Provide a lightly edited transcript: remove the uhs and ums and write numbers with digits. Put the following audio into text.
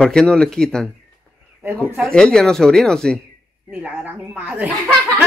¿Por qué no le quitan? Él ya no se orina, ¿o sí? Ni la gran madre.